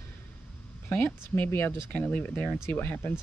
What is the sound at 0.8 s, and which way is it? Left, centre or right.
Speech, left.